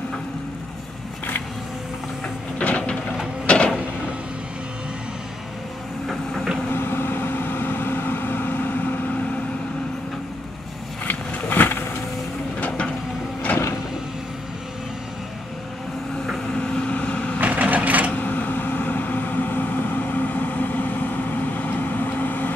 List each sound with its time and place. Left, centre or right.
2.6 s printer: left
3.4 s a sound: left
6.0 s vehicle: centre
6.7 s vehicle: left
11.1 s vehicle: left
12.5 s vehicle: left
16.5 s vehicle: left
17.4 s a sound: right
18.1 s a sound: left